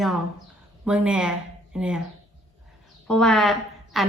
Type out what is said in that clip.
น้องเบิ่งแน่เนี่ย เพราะว่าอัน